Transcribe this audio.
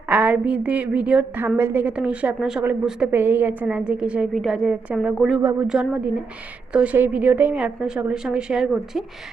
আর ভিডিওর থাম্বনেল দেখে তো নিশ্চয়ই আপনারা সকলে বুঝতে পেরেই গেছেন আজ যে কিসের ভিডিও। আজ যাচ্ছে আমরা গোলুবাবুর জন্মদিনে, তো সেই ভিডিওটাই আমি আপনার সকলের সঙ্গে শেয়ার করছি।